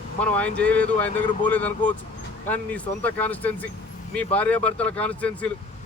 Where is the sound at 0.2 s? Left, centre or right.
Centre.